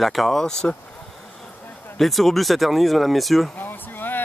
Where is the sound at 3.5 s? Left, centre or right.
Left.